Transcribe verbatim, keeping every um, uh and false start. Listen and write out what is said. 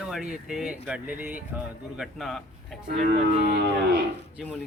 वाडी येथे घडलेली अ, दुर्घटना, ॲक्सिडेंटमध्ये ज्या- जी मुलगी.